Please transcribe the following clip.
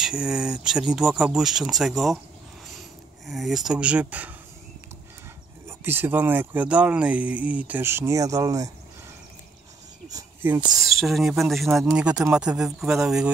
Czernidłaka błyszczącego. Jest to grzyb opisywany jako jadalny i też niejadalny, więc szczerze nie będę się nad niego tematem wypowiadał, jego